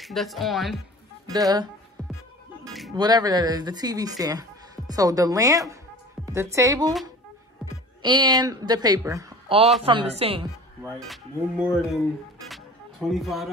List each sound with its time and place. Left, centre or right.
0.0 s speech: centre
1.2 s speech: centre
2.9 s speech: centre
8.0 s a woman's voice: centre
11.0 s speech: centre
13.1 s speech: centre